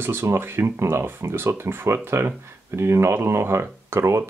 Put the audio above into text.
Bisschen so nach hinten laufen. Das hat den Vorteil, wenn ich die Nadel nachher gerade